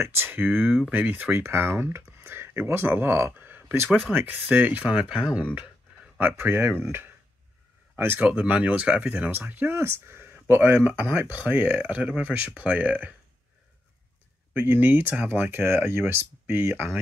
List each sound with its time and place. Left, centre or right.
0.0 s speech: right
1.3 s speech: right
3.3 s a sound: right
4.1 s speech: right
6.1 s speech: right
8.2 s speech: right
9.8 s speech: right
10.5 s speech: right
14.5 s speech: right
16.4 s speech: right